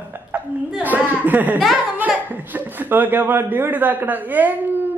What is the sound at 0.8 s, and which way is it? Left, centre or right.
Speech, right.